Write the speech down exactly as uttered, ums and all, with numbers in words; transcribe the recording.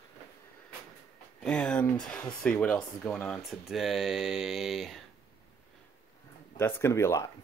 And let's see what else is going on today. That's gonna be a lot.